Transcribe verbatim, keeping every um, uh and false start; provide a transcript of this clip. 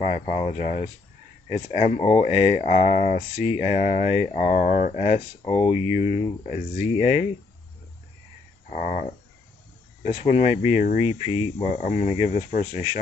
I apologize. It's M O A C I R S O U Z A. Uh, this one might be a repeat, but I'm going to give this person a shout.